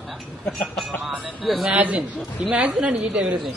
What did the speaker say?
Imagine and eat everything.